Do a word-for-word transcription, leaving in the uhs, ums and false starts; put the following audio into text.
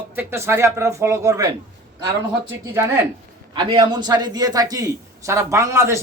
প্রত্যেকটা শাড়ি আপনারা ফলো করবেন, কারণ হচ্ছে কি জানেন, আমি এমন শাড়ি দিয়ে থাকি সারা বাংলাদেশ।